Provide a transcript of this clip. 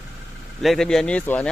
เลขทะเบียนนี้สวยนะ